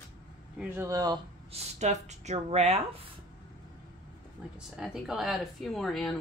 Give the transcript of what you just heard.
Here's a little stuffed giraffe. Like I said, I think I'll add a few more animals.